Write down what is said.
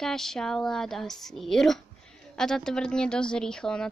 Šalát a syr. A tá tvrdne dosť rýchlo. Ona